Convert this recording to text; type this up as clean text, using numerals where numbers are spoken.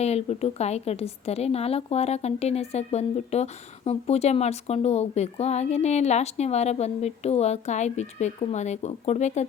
ಹೇಳ್ಬಿಟ್ಟು ಕಾಯಿ ಕಟ್ಟಿಸ್ತಾರೆ. 4 ವಾರ ಕಂಟಿನ್ಯೂಸ್ ಆಗಿ ಬಂದುಬಿಟ್ಟು ಪೂಜೆ ಮಾಡಿಸ್ಕೊಂಡು ಹೋಗಬೇಕು. ಹಾಗೆಯೇ ಲಾಸ್ಟ್ನೇ ವಾರ ಬಂದುಬಿಟ್ಟು ಕಾಯಿ ಬಿಚ್ಚಬೇಕು, ಮನೆಗೆ ಕೊಡಬೇಕಾದ.